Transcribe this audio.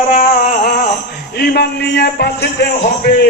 ইমান নিয়ে বাঁচতে হবে।